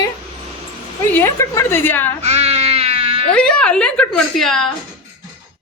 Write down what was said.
ಏನ್ ಕಟ್ ಮಾಡ್ತಾ ಇದೀಯಾ? ಅಯ್ಯೋ, ಅಲ್ಲೇನ್ ಕಟ್ ಮಾಡ್ತೀಯಾ?